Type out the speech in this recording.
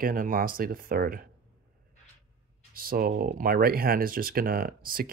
And lastly the third. So my right hand is just gonna secure.